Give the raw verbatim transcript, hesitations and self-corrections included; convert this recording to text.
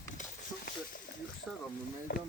Çok da yüksek ama meydan.